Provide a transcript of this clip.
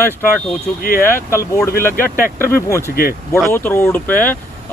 Start हो चुकी है, कल बोर्ड भी लग गया, ट्रैक्टर भी पहुंच गए बड़ौत रोड पे।